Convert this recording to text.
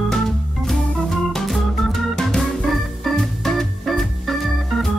(no speech)